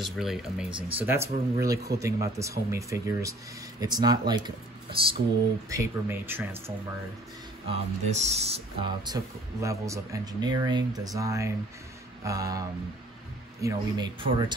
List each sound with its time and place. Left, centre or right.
0.0 s speech: centre
0.7 s speech: centre
0.9 s speech: centre
7.6 s speech: right